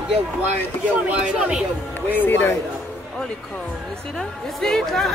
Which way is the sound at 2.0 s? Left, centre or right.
Left.